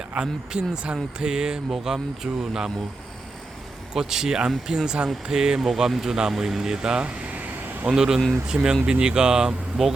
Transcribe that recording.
안 핀 상태의 모감주 나무, 꽃이 안 핀 상태의 모감주 나무입니다. 오늘은 김영빈이가